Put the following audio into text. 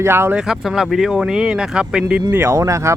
ยาวๆเลยครับสำหรับวิดีโอนี้นะครับเป็นดินเหนียวนะครับ